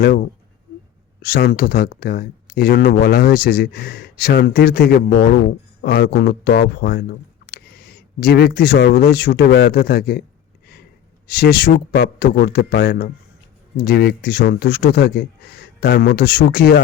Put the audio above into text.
শান্ত থাকতে হয়। এই জন্য বলা হয়েছে যে শান্তির থেকে বড় আর কোনো তপ হয় না। যে ব্যক্তি সর্বদাই ছুটে বেড়াতে থাকে সে সুখ প্রাপ্ত করতে পারে না। যে ব্যক্তি সন্তুষ্ট থাকে তার মতো সুখী।